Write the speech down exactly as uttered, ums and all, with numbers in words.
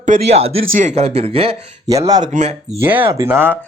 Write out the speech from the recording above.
பெரிய அதிர்ச்சியை கிளப்பியிருக்கு எல்லாருக்குமே. ஏன் அப்படின்னா,